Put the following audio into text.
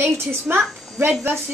Latest map, red versus.